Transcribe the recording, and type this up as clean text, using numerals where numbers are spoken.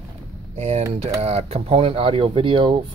And component audio video.